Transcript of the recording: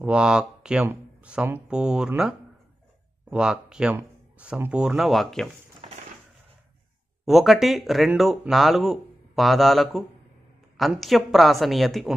వాక్యం. సంపూర్ణ వాక్యం. సంపూర్ణ వాక్యం. 1, 2, 4 పాదాలకు అంత్యప్రాసనియతి.